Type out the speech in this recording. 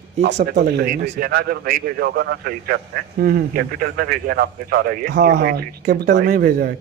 एक सप्ताह लग जाएगा ना? भेजा ना, अगर नहीं भेजा होगा ना सही से आपने, कैपिटल में भेजा है ना आपने सारा ये? हाँ, कैपिटल में ही भेजा है।